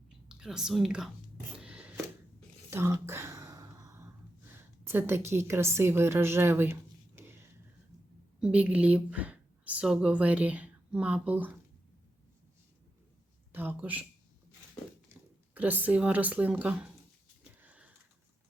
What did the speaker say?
Красунька. Так, це такий красивий рожевий Big Lip Sogo Very Maple. Також красива рослинка.